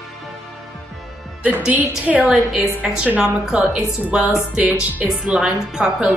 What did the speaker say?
The detailing is astronomical, it's well stitched, it's lined properly.